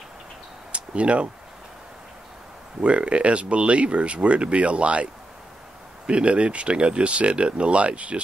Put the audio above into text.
You know, we're, as believers, we're to be a light. Isn't that interesting? I just said that, and the lights just